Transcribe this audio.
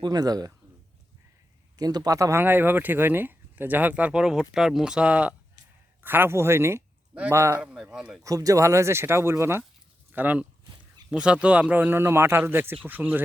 কমে যাবে, কিন্তু পাতা ভাঙা এইভাবে ঠিক হয়নি। তো যাই হোক, তারপরেও ভুট্টার মুসা খারাপও হয়নি বা খারাপ নাই, ভালোই। খুব যে ভালো হয়েছে সেটাও বলবো না, কারণ মুসা তো আমরা অন্য অন্য মাঠ আরও দেখছি খুব সুন্দর।